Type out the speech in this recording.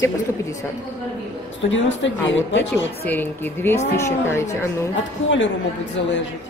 Все по 150. 199. А вот эти вот серенькие 200 считайте. А ну. От кольору, мабуть, залежить.